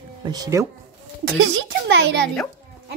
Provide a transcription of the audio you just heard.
Waar is je nou? Je ziet hem bijna niet.